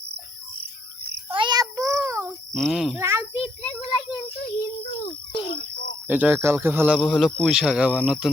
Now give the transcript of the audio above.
ওই আব্বু, লাল পিঁপড়েগুলো কিন্তু হিন্দু। এই জায়গায় কালকে ফেলাবো হলো পুঁই শাক, আবার নতুন।